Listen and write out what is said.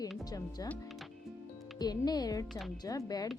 8 ಚಮಚ, ಎಣ್ಣೆ 2 ಚಮಚ, ಬ್ಯಾಡಗಿ.